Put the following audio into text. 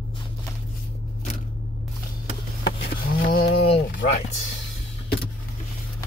All right.